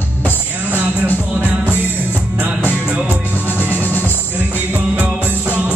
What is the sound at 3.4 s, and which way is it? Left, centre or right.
Music, left.